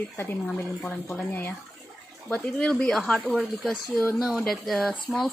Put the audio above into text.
Tadi mengambil polen-polennya ya. But it will be a hard work because you know that the small.